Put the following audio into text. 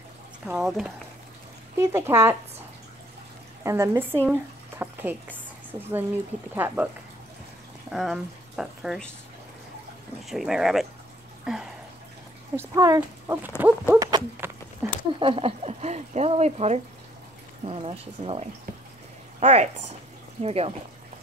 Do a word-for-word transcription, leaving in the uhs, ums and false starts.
It's called Pete the Cat and the Missing Cupcakes. This is the new Pete the Cat book. Um, but first, let me show you my rabbit. There's Potter. Oh, oh, oh. Get out of the way, Potter. Oh no, she's in the way. All right, here we go.